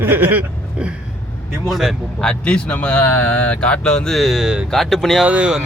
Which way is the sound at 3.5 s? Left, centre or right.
Centre.